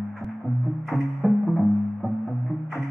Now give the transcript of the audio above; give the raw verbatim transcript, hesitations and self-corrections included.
(no speech)